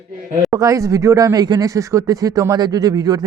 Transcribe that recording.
তো গাইজ, ভিডিওটা আমি এখানে শেষ করতেছি। তোমাদের যদি ভিডিও।